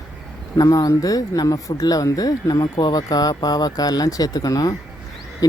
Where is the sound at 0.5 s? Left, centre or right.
Left.